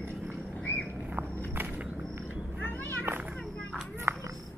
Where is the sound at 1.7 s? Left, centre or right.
Right.